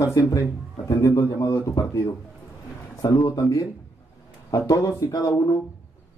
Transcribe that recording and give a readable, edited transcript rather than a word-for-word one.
Estar siempre atendiendo el llamado de tu partido. Saludo también a todos y cada uno.